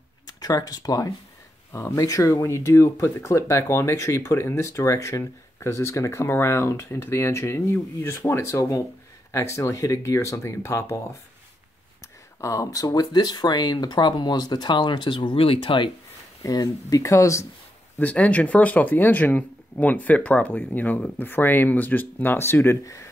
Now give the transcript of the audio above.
Tractor Supply. Make sure when you do put the clip back on, make sure you put it in this direction, because it's going to come around into the engine, and you just want it so it won't accidentally hit a gear or something and pop off. So with this frame, the problem was the tolerances were really tight, and because this engine, first off, the engine wouldn't fit properly. You know, the frame was just not suited.